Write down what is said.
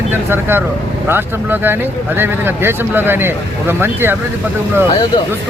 సర్కారు రాష్ట్రంలో కానీ అదేవిధంగా దేశంలో కానీ ఒక మంచి అభివృద్ధి పథకంలో.